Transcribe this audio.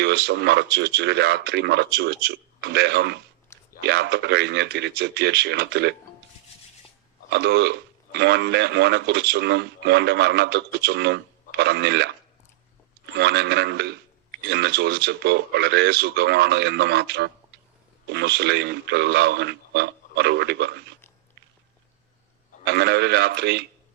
ദിവസം മറച്ചു വെച്ചു, ഒരു രാത്രി മറച്ചു വെച്ചു. അദ്ദേഹം യാത്ര കഴിഞ്ഞ് തിരിച്ചെത്തിയ ക്ഷീണത്തില് അത് മോനെ കുറിച്ചൊന്നും മോന്റെ മരണത്തെക്കുറിച്ചൊന്നും പറഞ്ഞില്ല. മോൻ എങ്ങനെയുണ്ട് എന്ന് ചോദിച്ചപ്പോ വളരെ സുഖമാണ് എന്ന് മാത്രം ഉമ്മു സുലൈം റളിയല്ലാഹു അൻഹ മറുപടി പറഞ്ഞു. അങ്ങനെ ഒരു രാത്രി.